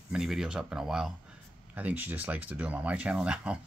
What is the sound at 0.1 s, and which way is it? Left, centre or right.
Speech, centre.